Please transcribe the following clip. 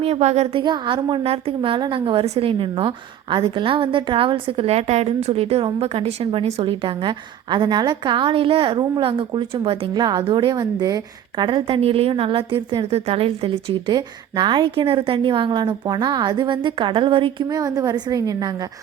சாமியை பார்க்குறதுக்கு 6 மணி நேரத்துக்கு மேலே நாங்கள் வரிசையில் நின்னோம். அதுக்கெல்லாம் வந்து ட்ராவல்ஸுக்கு லேட் ஆகிடுன்னு சொல்லிட்டு ரொம்ப கண்டிஷன் பண்ணி சொல்லிட்டாங்க. அதனால் காலையில் ரூமில் அங்கே குளித்தோம் பார்த்தீங்களா, அதோடய வந்து கடல் தண்ணியிலையும் நல்லா தீர்த்தம் எடுத்து தலையில் தெளிச்சுக்கிட்டு நாழிக்கிணறு தண்ணி வாங்கலான்னு போனால் அது வந்து கடல் வரைக்குமே வந்து வரிசையில் நின்னாங்க.